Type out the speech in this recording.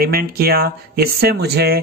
किया। इससे मुझे।